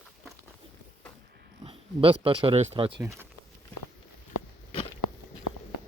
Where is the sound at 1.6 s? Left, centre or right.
Right.